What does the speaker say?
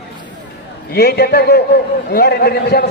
ఈ జతకు ఇంకా 2 నిమిషాలు.